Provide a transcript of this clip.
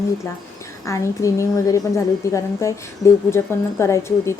घेतला आणि क्लिनिंग वगैरे पण झाली होती, कारण काय देवपूजा पण करायची होती.